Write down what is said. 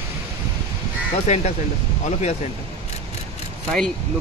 Sir, center, center. All of you are center. Sahil.